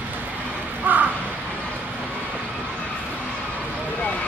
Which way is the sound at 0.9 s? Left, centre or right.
Right.